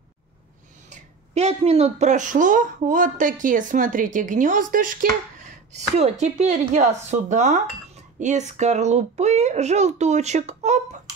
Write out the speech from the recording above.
5 минут прошло. Вот такие, смотрите, гнездышки. Все, теперь я сюда из скорлупы желточек. Оп!